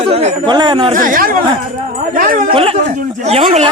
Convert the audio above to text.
கொள்ளைக்காரன் வர சொல்லு. கொள்ளை எவன் கொள்ளை?